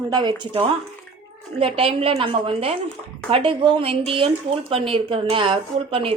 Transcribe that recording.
வச்சுட்டோம். இந்த டைமில் நம்ம வந்து கடுகும் வெந்தயம் தூள் பண்ணியிருக்கிறோம்.